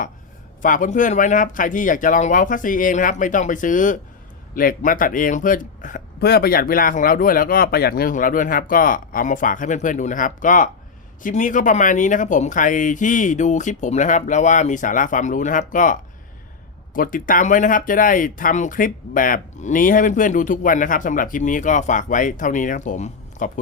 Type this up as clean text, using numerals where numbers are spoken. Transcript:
ฝากเพื่อนๆไว้นะครับ ใครที่อยากจะลองเว้าคัสซีเองนะครับ ไม่ต้องไปซื้อ เหล็กมาตัดเองเพื่อประหยัดเวลาของเราด้วย แล้วก็ประหยัดเงินของเราด้วยนะครับ ก็เอามาฝากให้เพื่อนๆดูนะครับ ก็ คลิปนี้ก็ประมาณนี้นะครับ ผมใครที่ดูคลิปผมนะครับ แล้วว่ามีสาระความรู้นะครับ ก็ กดติดตามไว้นะครับ จะได้ทำคลิปแบบนี้ให้เพื่อนๆดูทุกวันนะครับสำหรับคลิปนี้ก็ฝากไว้เท่านี้นะครับผมขอบคุณ